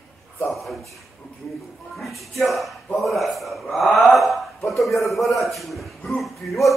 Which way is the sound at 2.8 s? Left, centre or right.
Centre.